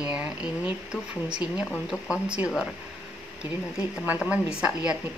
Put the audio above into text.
Ya, ini tuh fungsinya untuk concealer. Jadi nanti teman-teman bisa lihat nih.